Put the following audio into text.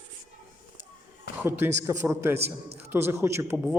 Хотинська фортеця. Хто захоче побувати.